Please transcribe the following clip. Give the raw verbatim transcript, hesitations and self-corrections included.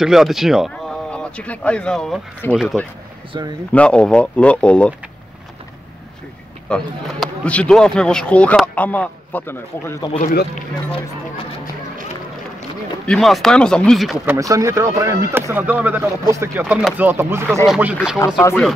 Се гледа дечињава. Ама чекај. Ај на ова. Може така. На ова, Л, О, Л. Да. Значи дојавме во школка, ама фатено е, покажи таму да видат. Има стајно за музика опрема. И сега ние треба да правиме митап, се надеваме дека до после ќе ја тргна целата музика за да може дечкава да се појави.